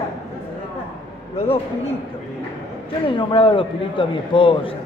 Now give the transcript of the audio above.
Los dos pilitos. Yo le nombraba los pilitos a mi esposa.